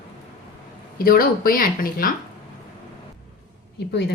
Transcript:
இதோட உப்பையும் ஆட் பண்ணிக்கலாம். இப்போ இதை